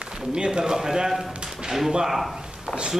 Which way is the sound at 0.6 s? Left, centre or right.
Right.